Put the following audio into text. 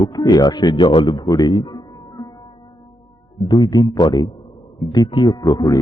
চোখে আসে জল ভরে। 2 দিন পরে দ্বিতীয় প্রহরে।